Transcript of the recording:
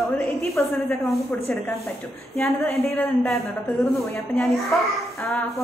ഒരു 80% ഒക്കെ നമുക്ക് പൊടിച്ചെടുക്കാൻ പറ്റും. ഞാനിത് എന്റെ കയ്യിൽ ഉണ്ടായിരുന്നു കേട്ടോ, തീർന്നു പോയി. അപ്പം ഞാനിപ്പോൾ